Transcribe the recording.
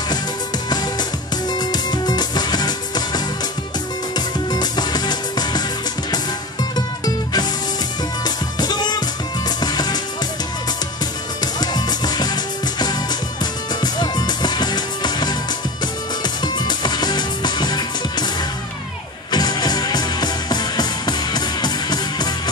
Todo mundo!